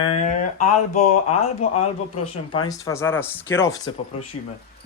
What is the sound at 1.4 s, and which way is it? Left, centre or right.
Speech, centre.